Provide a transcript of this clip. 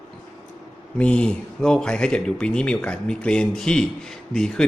มีโรคภัยไข้เจ็บอยู่ปีนี้มีโอกาสมีเกณฑ์ที่ดีขึ้น